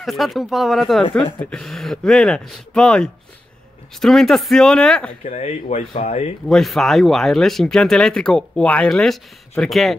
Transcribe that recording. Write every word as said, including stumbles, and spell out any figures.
È stato un po' lavorato da tutti. Bene, poi strumentazione. Anche lei, wifi. Wi-Fi wireless, impianto elettrico wireless, perché